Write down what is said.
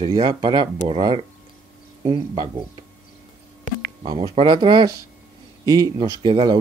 Sería para borrar un backup. Vamos para atrás y nos queda la